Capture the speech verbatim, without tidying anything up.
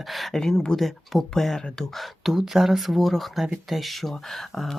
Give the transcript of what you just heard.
Він буде попереду. Тут зараз ворог навіть те, що а,